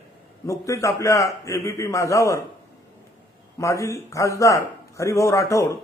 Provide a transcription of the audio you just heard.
नुकतीच आपल्या एबीपी माझावर माजी खासदार हरिभाऊ राठोड.